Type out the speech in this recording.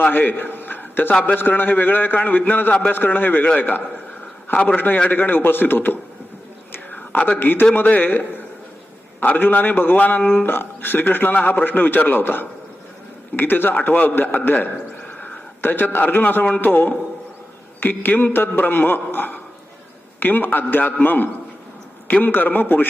आहे त्याचा अभ्यास करणं हे वेगळं आहे का आणि विज्ञानाचा अभ्यास करणं हे वेगळं आहे का, हा प्रश्न या ठिकाणी उपस्थित होतो. आता गीतेमध्ये अर्जुनाने भगवान श्रीकृष्णांना हा प्रश्न विचारला होता. गीतेचा 8वा अध्याय, त्याच्यात अर्जुन असं म्हणतो की किम तद ब्रह्म किम अध्यात्मम किम कर्म पुरुष.